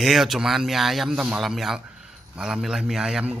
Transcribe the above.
Aja mangan mie ayam ta, malah milih mie ayam.